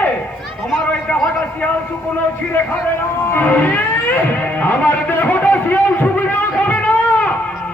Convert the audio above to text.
তোমার ওই দেহটা শিয়াল শুকনো ছিঁড়ে খাবে না। আমার দেহটা শিয়াল শুকুনেও খাবে না।